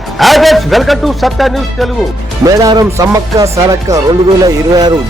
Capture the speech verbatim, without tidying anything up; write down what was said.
Hi friends, welcome to Satya News Telugu. Medaram Sammakka Sarakka రెండు వేల ఇరవై ఆరు.